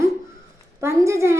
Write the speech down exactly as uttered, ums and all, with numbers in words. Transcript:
Panchajana.